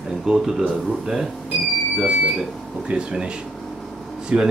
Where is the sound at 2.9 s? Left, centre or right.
Right.